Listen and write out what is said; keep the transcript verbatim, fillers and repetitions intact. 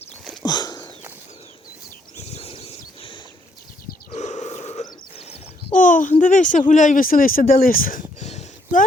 О, дивися, гуляй, веселися, де лис.